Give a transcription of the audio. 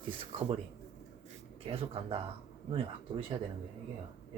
Discovery. 계속 간다. 눈에 확 들어오셔야 되는 거예요. 이게요.